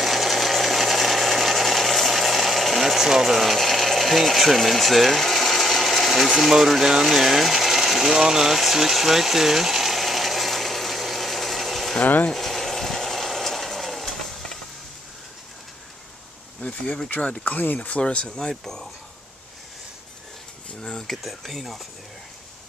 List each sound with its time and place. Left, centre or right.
0.0 s a sound: centre
3.0 s speech: centre
8.5 s a sound: centre
12.0 s speech: left
12.3 s a sound: centre
16.6 s insect: left
17.5 s speech: left
17.8 s speech: left
18.5 s speech: centre
21.4 s speech: centre